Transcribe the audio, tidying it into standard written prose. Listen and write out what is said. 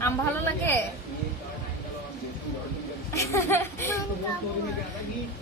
আম ভালো লাগে?